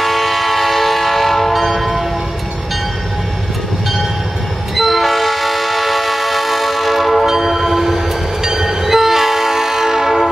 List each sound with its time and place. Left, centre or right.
0.0 s train: centre
4.7 s train: centre